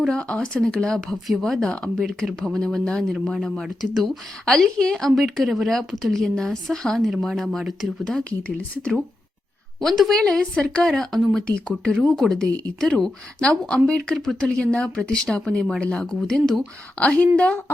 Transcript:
ಆಸನಗಳ ಭವ್ಯವಾದ ಅಂಬೇಡ್ಕರ್ ಭವನವನ್ನ ನಿರ್ಮಾಣ ಮಾಡುತ್ತಿದ್ದು, ಅಲ್ಲಿಯೇ ಅಂಬೇಡ್ಕರ್ ಅವರ ಪುತ್ಥಳಿಯನ್ನ ಸಹ ನಿರ್ಮಾಣ ಮಾಡುತ್ತಿರುವುದಾಗಿ ತಿಳಿಸಿದರು. ಒಂದು ವೇಳೆ ಸರ್ಕಾರ ಅನುಮತಿ ಕೊಟ್ಟರೂ ಕೊಡದೇ ಇದ್ದರೂ ನಾವು ಅಂಬೇಡ್ಕರ್ ಪುತ್ಥಳಿಯನ್ನ ಪ್ರತಿಷ್ಠಾಪನೆ ಮಾಡಲಾಗುವುದೆಂದು ಅಹಿಂದ.